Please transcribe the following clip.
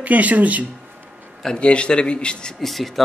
Gençlerimiz için. Yani gençlere bir istihdam.